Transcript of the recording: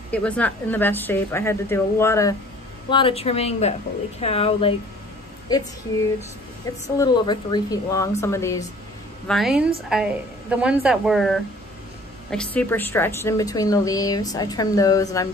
It was not in the best shape. I had to do a lot of trimming, but holy cow, like, it's huge. It's a little over 3 feet long, some of these vines. The ones that were like super stretched in between the leaves, I trimmed those, and I'm